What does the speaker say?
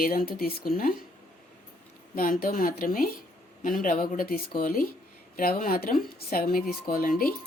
ఏదంతా తీసుకున్నా దాంతో మాత్రమే మనం రవ్వ కూడా తీసుకోవాలి. రవ్వ మాత్రం సగమే తీసుకోవాలండి.